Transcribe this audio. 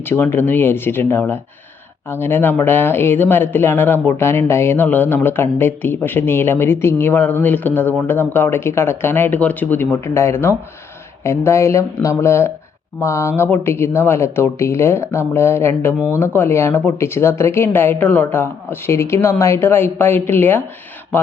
കൊണ്ടിരുന്ന് വിചാരിച്ചിട്ടുണ്ട് അവളെ. അങ്ങനെ നമ്മുടെ ഏത് മരത്തിലാണ് റംബൂട്ടാൻ ഉണ്ടായെന്നുള്ളത് നമ്മൾ കണ്ടെത്തി. പക്ഷേ നീലമരി തിങ്ങി വളർന്ന് നിൽക്കുന്നത് കൊണ്ട് നമുക്ക് അവിടേക്ക് കടക്കാനായിട്ട് കുറച്ച് ബുദ്ധിമുട്ടുണ്ടായിരുന്നു. എന്തായാലും നമ്മൾ മാങ്ങ പൊട്ടിക്കുന്ന വലത്തോട്ടിയിൽ നമ്മൾ 2-3 കൊലയാണ് പൊട്ടിച്ചത്. അത്രയ്ക്കേ ഉണ്ടായിട്ടുള്ളൂ കേട്ടോ. ശരിക്കും നന്നായിട്ട് റൈപ്പായിട്ടില്ല.